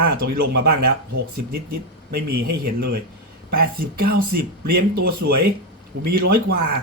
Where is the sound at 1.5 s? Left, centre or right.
Right.